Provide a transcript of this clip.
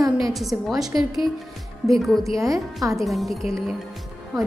हमने अच्छे से वॉश करके भिगो दिया है आधे घंटे के लिए। और